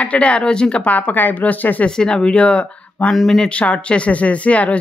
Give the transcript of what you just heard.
Saturday ఆ రోజు ఇంకా పాపకి ఐబ్రోస్ చేసేసి నా video 1 minute short చేసేసేసి ఆ రోజు.